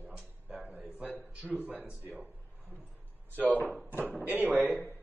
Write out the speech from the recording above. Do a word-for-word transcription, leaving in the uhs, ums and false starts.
You know, back in the day, flint, true flint and steel. So, anyway.